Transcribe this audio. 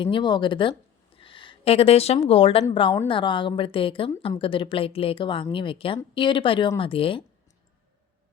കരിഞ്ഞു പോകരുത്. ഏകദേശം ഗോൾഡൻ ബ്രൗൺ നിറമാകുമ്പോഴത്തേക്കും നമുക്കിതൊരു പ്ലേറ്റിലേക്ക് വാങ്ങി വെക്കാം. ഈ ഒരു പരുവം മതിയേ.